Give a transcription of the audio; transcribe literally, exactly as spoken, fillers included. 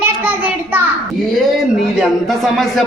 తిడతా. ఏ నీది ఎంత సమస్య?